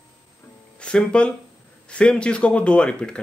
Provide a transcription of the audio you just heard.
Simple same चीज को आपको दो बार रिपीट करना।